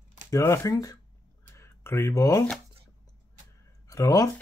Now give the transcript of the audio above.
Girafarig, Greed Ball, Rellor.